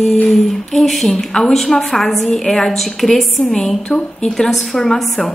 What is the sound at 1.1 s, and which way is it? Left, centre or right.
Speech, centre.